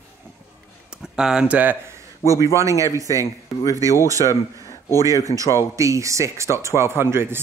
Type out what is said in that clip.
And we'll be running everything with the awesome AudioControl D6.1200. This